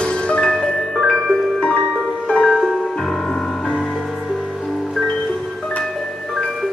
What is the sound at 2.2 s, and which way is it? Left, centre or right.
Music, centre.